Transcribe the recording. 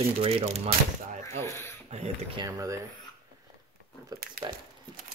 Great on my side. Oh, I hit the camera there. Put this back.